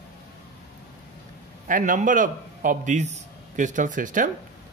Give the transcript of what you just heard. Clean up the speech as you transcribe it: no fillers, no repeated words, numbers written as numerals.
And number of these crystal system.